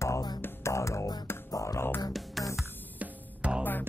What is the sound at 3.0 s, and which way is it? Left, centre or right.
Music, centre.